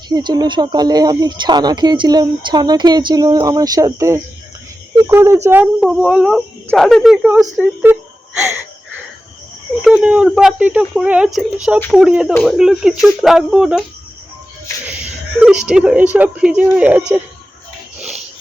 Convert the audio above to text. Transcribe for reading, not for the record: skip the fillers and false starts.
খেয়েছিল সকালে, আমি ছানা খেয়েছিলাম, ছানা খেয়েছিল আমার সাথে। কি করে জানবো বলো? চারিদিকে স্মৃতি। এখানে ওর বাটিটা পড়ে আছে, সব পুড়িয়ে দেবো, এগুলো কিছু রাখবো না। বৃষ্টি হয়ে সব ভিজে হয়ে আছে।